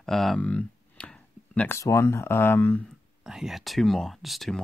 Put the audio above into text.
Next one, yeah, two more, just two more.